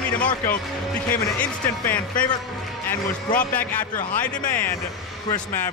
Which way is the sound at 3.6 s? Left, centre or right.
Centre.